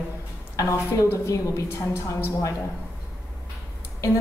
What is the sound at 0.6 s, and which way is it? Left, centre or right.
A woman's voice, left.